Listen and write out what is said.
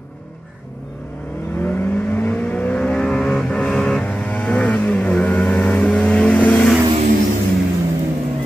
(no speech)